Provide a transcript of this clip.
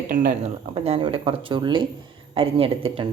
ഉണ്ടായിരുന്നുള്ളൂ. അപ്പോൾ ഞാനിവിടെ കുറച്ച് ഉള്ളി അരിഞ്ഞെടുത്തിട്ടുണ്ട്.